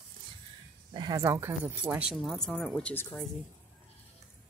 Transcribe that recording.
That has all kinds of flashing lights on it, which is crazy.